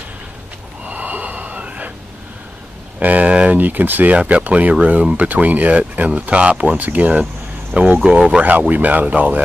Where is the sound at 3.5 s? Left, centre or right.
Right.